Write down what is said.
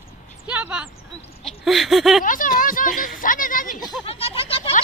क्या बा?